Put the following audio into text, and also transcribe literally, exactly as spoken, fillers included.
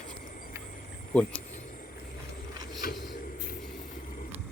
คุณ